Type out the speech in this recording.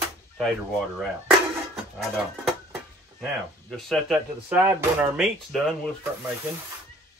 tater water out. I don't. Now, just set that to the side. When our meat's done, we'll start making.